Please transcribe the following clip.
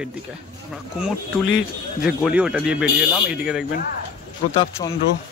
এদিকে আমরা কুমোরটুলির যে গলি ওটা দিয়ে বেরিয়ে এলাম। এইদিকে দেখবেন প্রতাপচন্দ্র